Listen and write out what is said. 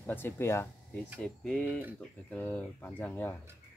Buat CB ya, di CB untuk begel panjang ya.